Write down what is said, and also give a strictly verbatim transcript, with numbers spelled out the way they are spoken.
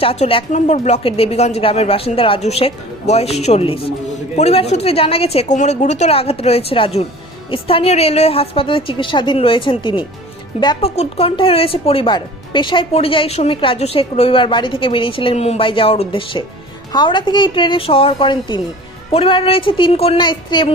চাঁচল এক নম্বর ব্লকের দেবীগঞ্জ গ্রামের বাসিন্দা রাজু শেখ, বয়স চল্লিশ। পরিবার সূত্রে জানা গেছে, কোমরে গুরুতর আঘাত রয়েছে রাজুর। স্থানীয় রেলওয়ে হাসপাতালে চিকিৎসাধীন রয়েছেন তিনি। ব্যাপক উৎকণ্ঠায় রয়েছে পরিবার। পেশায় পরিযায়ী শ্রমিক রাজু শেখ রবিবার বাড়ি থেকে বেরিয়েছিলেন মুম্বাই যাওয়ার উদ্দেশ্যে। হাওড়া থেকে এই ট্রেনে সওয়ার করেন তিনি। পরিবার রয়েছে তিন কন্যা, স্ত্রী এবং।